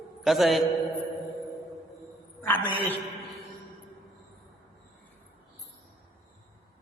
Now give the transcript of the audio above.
कसं आहे?